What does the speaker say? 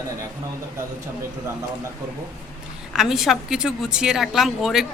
এখন আমাদের কাজ হচ্ছে আমরা একটু রান্না বান্না করবো। আমি সব কিছু গুছিয়ে রাখলাম, ওর।